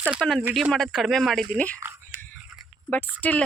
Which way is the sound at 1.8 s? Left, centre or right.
Right.